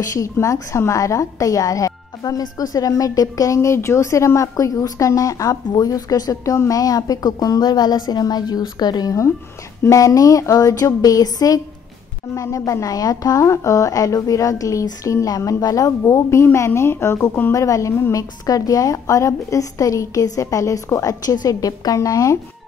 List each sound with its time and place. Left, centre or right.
0.1 s a woman's voice: left
5.7 s speech: left
6.5 s a woman's voice: left
6.8 s a woman's voice: left
9.8 s a woman's voice: left
17.5 s a woman's voice: left